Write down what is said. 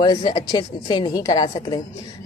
अच्छे से नहीं करा सक रहे।